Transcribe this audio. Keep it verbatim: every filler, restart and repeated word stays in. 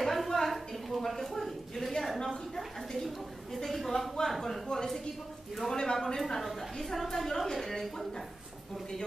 Evaluar el juego al que juegue. Yo le voy a dar una hojita a este equipo, este equipo va a jugar con el juego de ese equipo y luego le va a poner una nota. Y esa nota yo la voy a tener en cuenta, porque yo